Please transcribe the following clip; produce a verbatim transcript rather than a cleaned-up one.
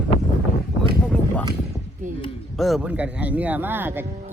มันพวกลูกบ่ เออเพิ่นก็ให้เนื้อมาก็